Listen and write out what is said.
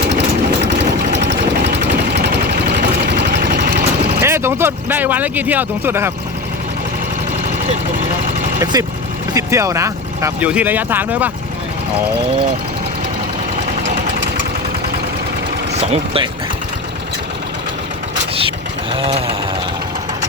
เอ๊ะสูงสุดได้วันละกี่เที่ยวสูงสุดนะครับ 10 ตรงนี้ครับ เป็น10เที่ยวนะครับ อยู่ที่ระยะทางด้วยป่ะ อ๋อสองเตะ